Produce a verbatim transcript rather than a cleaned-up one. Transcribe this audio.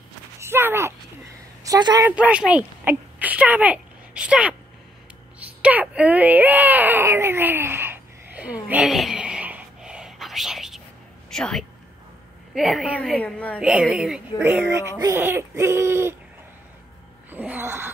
Stop it! Stop trying to brush me! I, stop it! Stop! Stop! I'm a savage. Sorry. Come here, my pretty girl.